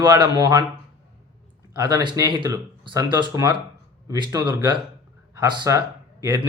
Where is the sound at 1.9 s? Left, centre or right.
Centre.